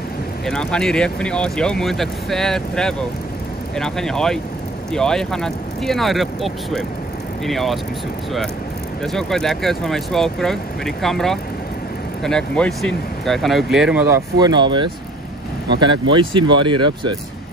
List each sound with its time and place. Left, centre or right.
0.5 s speech: centre
9.0 s speech: centre
16.1 s speech: centre